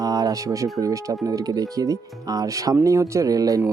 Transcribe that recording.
আর আশেপাশের পরিবেশটা আপনাদেরকে দেখিয়ে দিই। আর সামনেই হচ্ছে রেল লাইন।